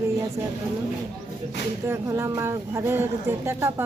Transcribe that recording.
আছে এখনো, কিন্তু এখন আমার ঘরের যে টাকা।